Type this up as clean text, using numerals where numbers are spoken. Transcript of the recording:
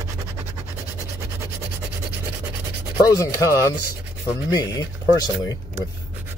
Pros and cons for me, personally, with